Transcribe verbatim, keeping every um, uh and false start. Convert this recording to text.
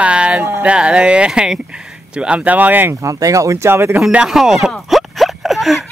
Mantap lah geng. Cubaan pertama geng. Hang tengok unca sampai tengah mendau.